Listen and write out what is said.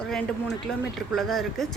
ஒரு 2-3 கிலோமீட்டருக்குள்ளே தான் இருக்குது.